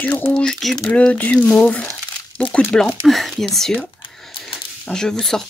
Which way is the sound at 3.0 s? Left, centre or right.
Centre.